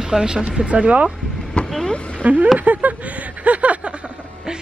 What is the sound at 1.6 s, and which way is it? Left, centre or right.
Vehicle, centre.